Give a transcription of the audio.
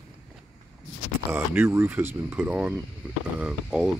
New roof has been put on all of